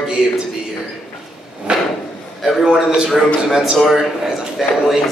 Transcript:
Gabe to be here. Everyone in this room is a mentor, has a family, has